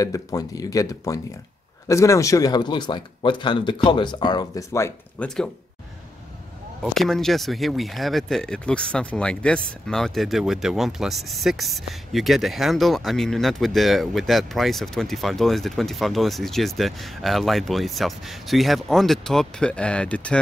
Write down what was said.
The point here, you get the point here. Let's go now and show you how it looks like, what kind of the colors are of this light. Let's go. Okay, manager, so here we have it. It looks something like this, mounted with the OnePlus 6. You get the handle. I mean, not with that price of $25. The $25 is just the light bulb itself. So you have on the top the